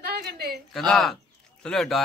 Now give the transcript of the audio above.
Kena. Sele da.